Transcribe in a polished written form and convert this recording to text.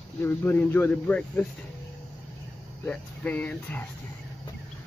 Did everybody enjoy their breakfast? That's fantastic.